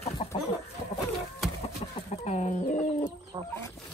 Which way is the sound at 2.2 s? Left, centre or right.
Left.